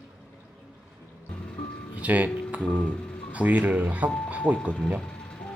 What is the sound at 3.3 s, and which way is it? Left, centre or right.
Speech, right.